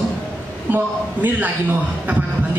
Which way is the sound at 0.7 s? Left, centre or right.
Right.